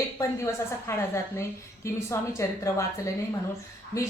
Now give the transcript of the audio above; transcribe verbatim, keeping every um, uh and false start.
एक पण दिवस असा खाडा जात नाही की मी स्वामी चरित्र वाचले नाही म्हणून. मी.